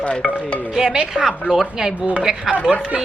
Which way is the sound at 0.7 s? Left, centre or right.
Centre.